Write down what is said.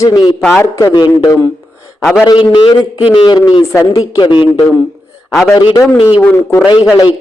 நீ பார்க்க வேண்டும். அவரை நேருக்கு நேர் நீ சந்திக்க வேண்டும். அவரிடம் நீ உன் குறைகளை